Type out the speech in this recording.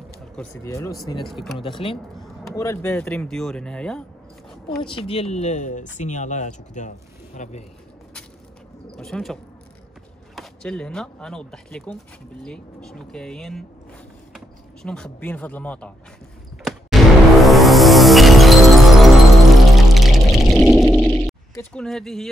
الكرسي ديالو، السنينات اللي كيكونوا داخلين، ورا ال batterie مديور هنايا، وهادشي ديال السينيالات وكذا راه باهي. واش فهمتوا؟ حتى لهنا أنا وضحت لكم باللي شنو كاين، شنو مخبيين في هذا الموطور. كتكون هذه هي.